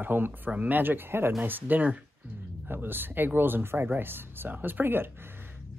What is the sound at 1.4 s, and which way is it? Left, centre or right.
Speech, right.